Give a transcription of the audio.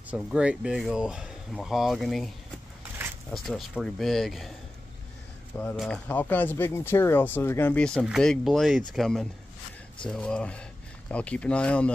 Some great big old mahogany. That stuff's pretty big. But all kinds of big material, so there's going to be some big blades coming. So I'll keep an eye on